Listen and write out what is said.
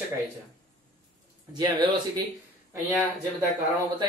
શકાય છે. જ્યાં વેલોસિટી, અહીંયા જે બધા કારણો બતાવી.